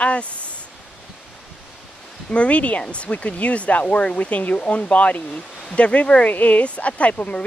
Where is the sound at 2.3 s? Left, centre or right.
Left.